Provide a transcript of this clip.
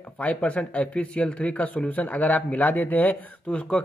5% FeCl3 का solution अगर आप मिला देते हैं तो उसको